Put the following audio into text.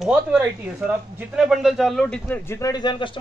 बहुत वैरायटी है सर, आप जितने बंडल चाल लो, जितने जितने डिजाइन कस्टमर।